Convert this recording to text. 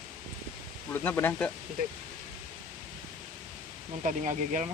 Mulutnya beunang teu? Henteu. Mun tadi ngagegel mah.